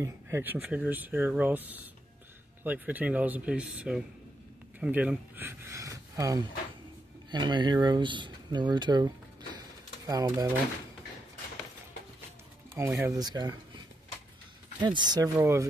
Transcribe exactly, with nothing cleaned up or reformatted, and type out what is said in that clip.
Action figures here at Ross. It's like fifteen dollars a piece, so come get them. Um, Anime Heroes, Naruto, Final Battle. I only have this guy. I had several of